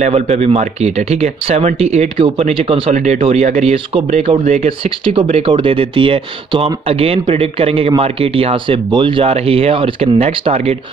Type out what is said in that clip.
Level पे अभी market है, ठीक है। 78 के ऊपर नीचे कंसोलिडेट हो रही है। अगर ये इसको ब्रेकआउट दे के 60 को ब्रेकआउट दे देती है तो हम अगेन प्रिडिक्ट करेंगे कि मार्केट यहाँ से बुल जा रही है और इसके नेक्स्ट टारगेट।